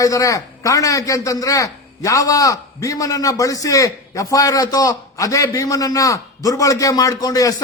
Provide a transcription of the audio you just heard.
ಇದ್ದಾರೆ. ಕಾರಣ ಯಾಕೆ ಅಂತಂದ್ರೆ, ಯಾವ ಭೀಮನನ್ನ ಬಳಸಿ ಎಫ್ಐಆರ್ ಆಯ್ತೋ ಅದೇ ಭೀಮನನ್ನ ದುರ್ಬಳಕೆ ಮಾಡಿಕೊಂಡು.